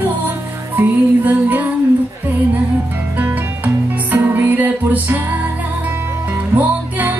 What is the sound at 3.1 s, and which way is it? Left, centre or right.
Music, right.